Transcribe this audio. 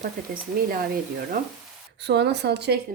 Patatesimi ilave ediyorum. Soğana salça.